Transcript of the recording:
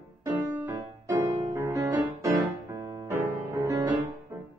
(no speech)